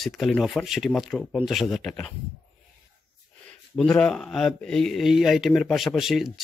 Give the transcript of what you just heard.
শীতকালীন অফার, সেটি মাত্র 50,000 টাকা। বন্ধুরা, এই আইটেমের পাশাপাশি।